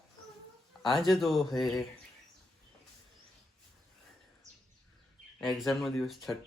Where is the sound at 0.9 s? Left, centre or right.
Centre.